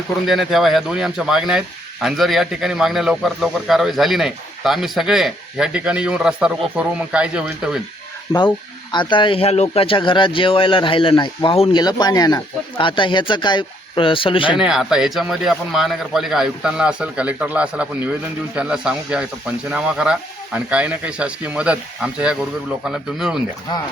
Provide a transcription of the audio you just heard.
करून देण्यात यावा, ह्या दोन्ही आमच्या मागण्या आहेत. आणि जर या ठिकाणी मागण्या लवकरात लवकर कारवाई झाली नाही तर आम्ही सगळे या ठिकाणी येऊन रस्ता रोको करू. मग काय जे होईल ते होईल. भाऊ, आता ह्या लोकांच्या घरात जेवायला राहिलं नाही, वाहून गेलं पाण्यानं. आता ह्याचं काय सोल्युशन? नाही, आता याच्यामध्ये आपण महानगरपालिका आयुक्तांना असेल, कलेक्टरला असेल, आपण निवेदन देऊन त्यांना सांगू की याचा पंचनामा करा आणि काही ना काही शासकीय मदत आमच्या ह्या गोरगरीब लोकांना तुम्ही मिळवून द्या.